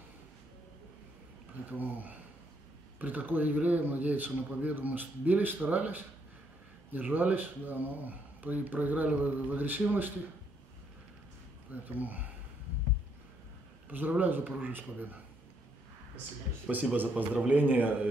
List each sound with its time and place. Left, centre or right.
1.7 s speech: right
11.7 s speech: right
13.8 s speech: right
16.7 s speech: right